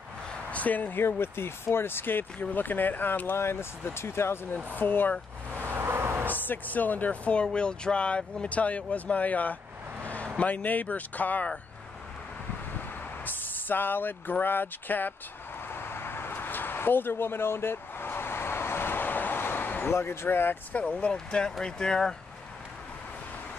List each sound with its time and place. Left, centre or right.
0.5 s speech: left
4.7 s speech: left
5.5 s vehicle: right
6.2 s speech: left
10.0 s vehicle: left
10.4 s speech: left
13.2 s speech: left
15.7 s a sound: left
19.9 s speech: left
20.8 s speech: left